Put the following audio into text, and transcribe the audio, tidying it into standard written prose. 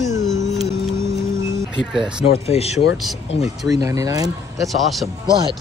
Peep this. North Face shorts, only $3.99. That's awesome. But